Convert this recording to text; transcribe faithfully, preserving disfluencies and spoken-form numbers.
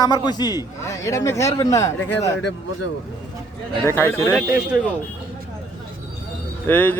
আমার কইছি। এটা আপনি খেয়ারবেন না। এটা খাইছি রে। টেস্ট হইব। এই।